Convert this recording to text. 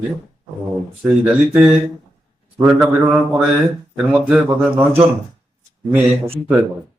তো সেই র্যালিতে স্টুডেন্টরা বেরোনোর পরে এর মধ্যে বোধহয় 9 জন মেয়ে অসুস্থ হয়ে পড়ে।